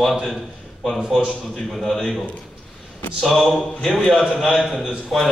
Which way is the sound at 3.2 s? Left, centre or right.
Centre.